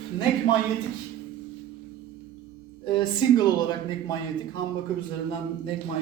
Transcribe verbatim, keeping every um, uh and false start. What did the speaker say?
Neck manyetik, e, single olarak neck manyetik, humbucker üzerinden neck manyetik.